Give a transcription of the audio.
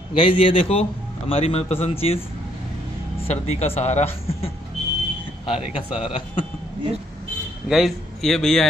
Guys ये देखो हमारी मनपसंद चीज़, सर्दी का सहारा, हारे का सहारा। गाइस ये भैया।